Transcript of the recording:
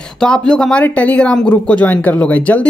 तो आप लोग हमारे टेलीग्राम ग्रुप को ज्वाइन कर लो गाइस, जल्दी।